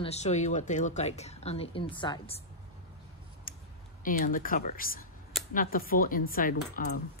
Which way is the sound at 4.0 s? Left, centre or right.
Left.